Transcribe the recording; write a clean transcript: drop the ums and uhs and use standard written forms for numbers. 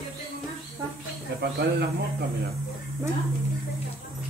Espantarle las moscas, mira.